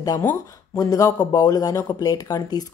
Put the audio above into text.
ముందుగా ఒక బౌల్ కానీ ఒక ప్లేట్ కానీ తీసుకు.